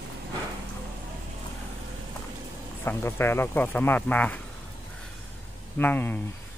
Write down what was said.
สั่งกาแฟแล้วก็สามารถมา นั่ง